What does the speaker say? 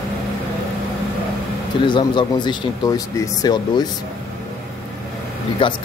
Utilizamos alguns extintores de CO2, de gás.